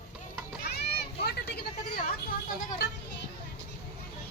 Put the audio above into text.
Photo ತೆಗಿಬೇಕಾದ್ರೆ.